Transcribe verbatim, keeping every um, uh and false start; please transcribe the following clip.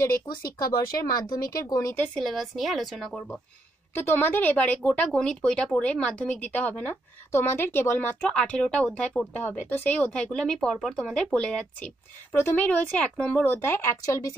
একুশ শিক্ষাবর্ষের মাধ্যমিকের গণিতের সিলেবাস নিয়ে আলোচনা করব। তো তোমাদের এবারে গোটা গণিত বইটা পড়ে মাধ্যমিক দিতে হবে না, তোমাদের কেবলমাত্র আঠেরোটা অধ্যায় পড়তে হবে। তো সেই অধ্যায়গুলো আমি পরপর তোমাদের বলে যাচ্ছি। প্রথমেই রয়েছে এক নম্বর অধ্যায়, একচল।